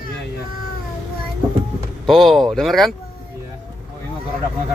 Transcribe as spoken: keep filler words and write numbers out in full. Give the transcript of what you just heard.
Iya, iya. Tuh, denger kan? Iya. Oh, ini mah.